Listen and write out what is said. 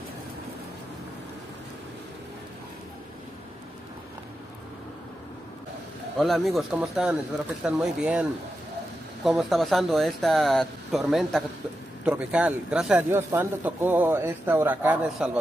Hola amigos, ¿cómo están? Espero que están muy bien. ¿Cómo está pasando esta tormenta tropical? Gracias a Dios, cuando tocó esta huracán El Salvador.